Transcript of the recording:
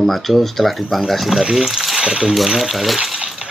Maju setelah dipangkasi tadi pertumbuhannya balik.